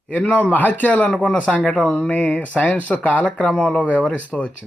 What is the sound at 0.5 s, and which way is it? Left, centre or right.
Speech, left.